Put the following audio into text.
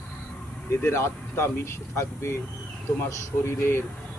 এদের আত্মা মিশে থাকবে তোমার শরীরের।